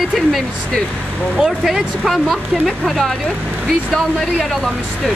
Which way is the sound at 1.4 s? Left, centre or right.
Centre.